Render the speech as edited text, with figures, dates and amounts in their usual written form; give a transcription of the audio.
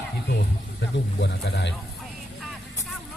ที่โทสะดุ้งบนก็ได้